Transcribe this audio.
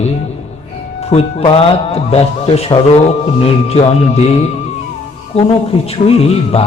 ফুটপাত, ব্যস্ত সড়ক, নির্জন দ্বীপ, কোনো কিছুই।